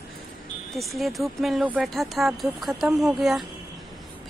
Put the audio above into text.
तो इसलिए धूप में इन लोग बैठा था। अब धूप ख़त्म हो गया।